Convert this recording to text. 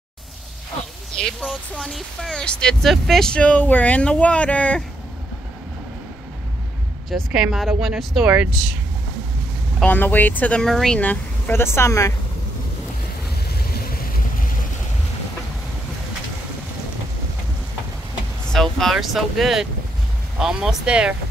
April 21st, it's official, we're in the water. Just came out of winter storage on the way to the marina for the summer. So far, so good. Almost there.